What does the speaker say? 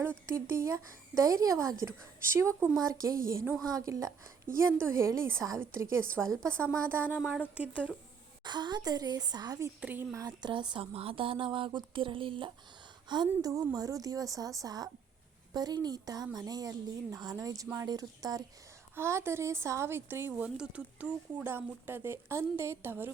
ಅಳುತ್ತಿದ್ದೀಯಾ? ಧೈರ್ಯವಾಗಿರು, ಶಿವಕುಮಾರ್ಗೆ ಏನೂ ಆಗಿಲ್ಲ ಎಂದು ಹೇಳಿ ಸಾವಿತ್ರಿಗೆ ಸ್ವಲ್ಪ ಸಮಾಧಾನ ಮಾಡುತ್ತಿದ್ದರು. ಆದರೆ ಸಾವಿತ್ರಿ ಮಾತ್ರ ಸಮಾಧಾನವಾಗುತ್ತಿರಲಿಲ್ಲ. ಅಂದು ಮರುದಿವಸ ಪರಿಣೀತಾ ಮನೆಯಲ್ಲಿ ನಾನ್ ವೆಜ್ ಮಾಡಿರುತ್ತಾರೆ. ಆದರೆ ಸಾವಿತ್ರಿ ಒಂದು ತುತ್ತು ಕೂಡ ಮುಟ್ಟದೆ ಅಂದೇ ತವರು.